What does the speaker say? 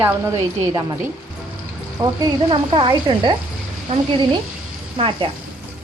ആവുന്നത് വെയിറ്റ് ചെയ്താൽ മതി. ഓക്കെ, ഇത് നമുക്ക് ആയിട്ടുണ്ട്. നമുക്കിതിനി മാറ്റാം.